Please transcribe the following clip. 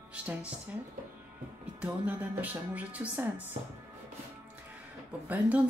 Szczęście i to nada naszemu życiu sens. Bo będąc